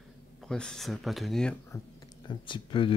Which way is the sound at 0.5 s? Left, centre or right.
Centre.